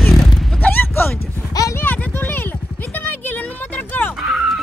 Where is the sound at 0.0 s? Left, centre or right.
Centre.